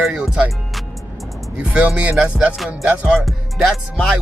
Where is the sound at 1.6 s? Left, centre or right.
Centre.